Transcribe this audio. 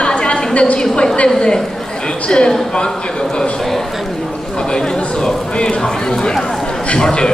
大家庭的聚会，对不对？是。林这个歌手，他的音色非常优美，而且。